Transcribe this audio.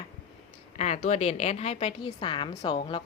ตัวเด่นแอดให้ไปที่ 3 2 แล้ว